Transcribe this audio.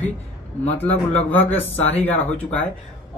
मतलब लगभग 11:30 हो चुका है।